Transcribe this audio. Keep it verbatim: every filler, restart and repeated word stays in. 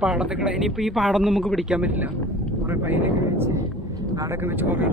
പാടത്തൊക്കെ ഇനിയിപ്പോൾ ഈ പാടം നമുക്ക് പിടിക്കാൻ പറ്റില്ല. കുറേ പൈനൊക്കെ വെച്ച് ആടൊക്കെ വെച്ച് കുറേ.